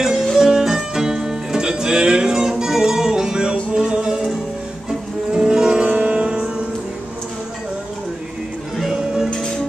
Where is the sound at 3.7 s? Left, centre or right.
Centre.